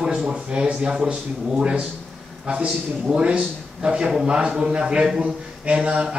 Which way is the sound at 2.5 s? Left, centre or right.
Right.